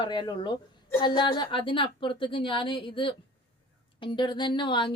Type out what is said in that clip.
പറയലുള്ളൂ. അല്ലാതെ അതിനപ്പുറത്തേക്ക് ഞാൻ ഇത് എന്റെ അടുത്ത് തന്നെ വാങ്ങി.